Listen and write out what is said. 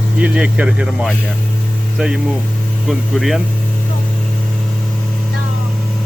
І Лекер Германія. Це йому конкурент.